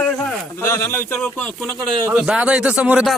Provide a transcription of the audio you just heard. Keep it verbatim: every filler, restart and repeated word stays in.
दादांना विचार कोणाकडे? दादा इथं समोर आहे. दादा.